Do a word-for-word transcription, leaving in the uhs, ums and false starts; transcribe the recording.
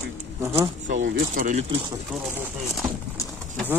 Ага. Салон, вектор, электричество, все работает. Ага.